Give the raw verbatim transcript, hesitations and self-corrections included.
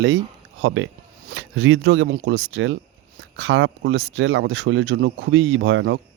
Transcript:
হবে। হৃদরোগ এবং কোলেস্টেরল, খারাপ কোলেস্টেরল আমাদের শরীরের জন্য খুবই ভয়ানক।